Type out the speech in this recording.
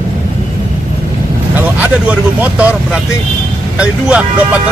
Kalau ada 2.000 motor berarti kali 2, 4.